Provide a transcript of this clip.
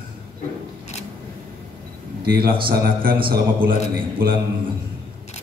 Dilaksanakan selama bulan ini, bulan.